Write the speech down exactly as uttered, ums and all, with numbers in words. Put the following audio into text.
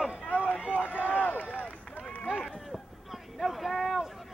No foul.